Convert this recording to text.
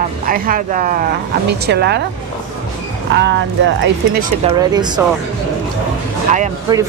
I had a michelada and I finished it already, so I am pretty